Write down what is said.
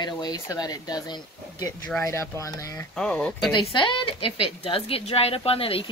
Away so that it doesn't get dried up on there. Oh, okay. But they said if it does get dried up on there that you